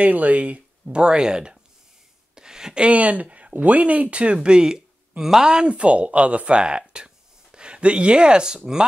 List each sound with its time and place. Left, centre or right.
0.0 s speech: right
2.3 s a sound: centre
2.8 s speech: right